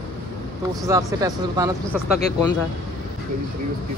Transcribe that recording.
तो उस हिसाब से पैसों से बताना सबसे सस्ता केक कौन सा है।